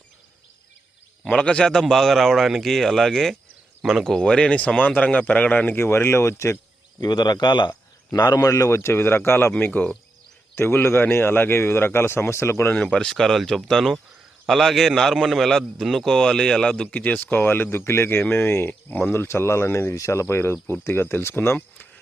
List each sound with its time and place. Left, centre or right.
1.3 s a man's voice: centre
5.8 s speech: left
7.0 s a man's voice: left
8.4 s a man's voice: left
10.5 s speech: left
12.7 s a man's voice: centre
16.9 s speech: left